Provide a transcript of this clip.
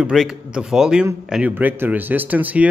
You break the volume and you break the resistance here.